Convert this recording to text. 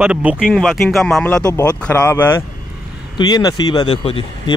पर booking walking का मामला तो बहुत ख़राब है। तो ये नसीब है, देखो जी, ये।